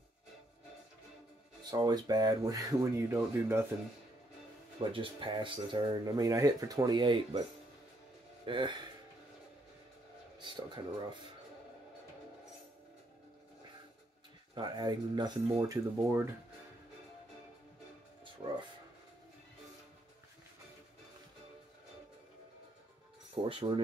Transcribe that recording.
It's always bad when you don't do nothing but just pass the turn. I mean, I hit for 28, but it's still kind of rough. Not adding nothing more to the board. It's rough. Of course, Runick.